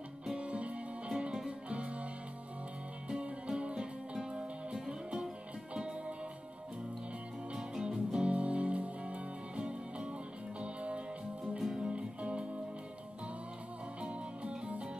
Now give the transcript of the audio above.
(no speech)